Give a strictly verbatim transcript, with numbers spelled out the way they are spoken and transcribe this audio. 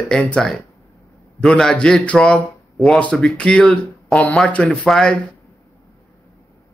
End time. Donald J. Trump was to be killed on March twenty-fifth.